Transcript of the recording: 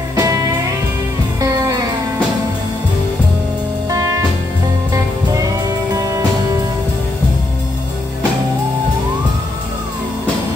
(no speech)